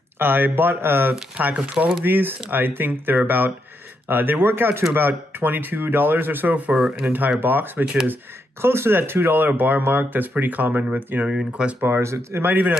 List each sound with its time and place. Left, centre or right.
0.2 s speech: right
1.3 s speech: right
2.5 s speech: right
11.3 s speech: centre
12.0 s speech: right
12.4 s speech: right